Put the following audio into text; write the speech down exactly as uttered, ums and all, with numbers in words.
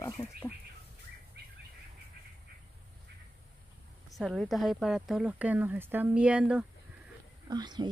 Abajo está. Saluditos ahí para todos los que nos están viendo. Ay,